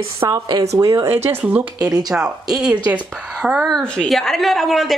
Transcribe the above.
It's soft as well. And just look at it, y'all. It is just perfect. Yeah, I didn't know if I wanted